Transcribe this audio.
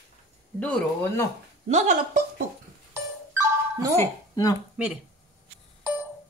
Duro o no. No solo puc, puc. No. Sí, no. Mire.